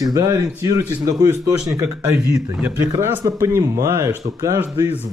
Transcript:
Всегда ориентируйтесь на такой источник, как Авито. Я прекрасно понимаю, что каждый из